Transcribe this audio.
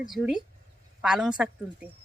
ঝুড়ি পালং শাক তুলতে।